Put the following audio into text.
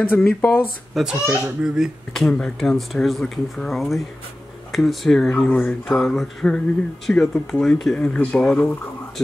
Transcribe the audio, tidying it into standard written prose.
And some meatballs? That's her favorite movie. I came back downstairs looking for Ollie. Couldn't see her anywhere until I looked right here. She got the blanket and her bottle.